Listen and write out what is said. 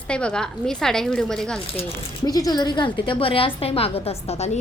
ताई बघा, मी साड्या व्हिडिओमध्ये घालते, मी जी ज्वेलरी घालते त्या बऱ्याच ताई मागत असतात आणि.